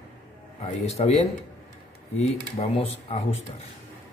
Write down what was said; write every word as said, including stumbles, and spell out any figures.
Ahí está bien. Y vamos a ajustar.